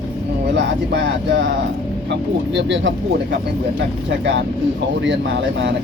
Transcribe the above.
เวลาอธิบายอาจจะ คำพูดเรียบเรียงคำพูดนะครับไม่เหมือนนักวิชาการคือเขาเรียนมาอะไรมานะ